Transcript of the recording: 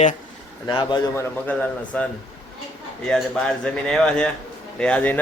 અને આ બાજુ મારા મગનલાલના સન, એ આજે બહાર જમીને આવ્યા છે. એ આજે.